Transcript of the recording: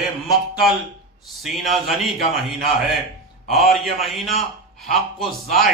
मक्तल सीना ज़नी का महीना है और ये महीना हक को ज़ाहिर।